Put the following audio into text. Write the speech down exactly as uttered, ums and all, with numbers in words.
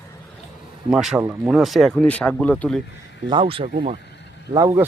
মাশাল্লাহ, মনে হচ্ছে এখনই শাকগুলো তুলি। লাউ শাক, উমা, লাউ গাছ।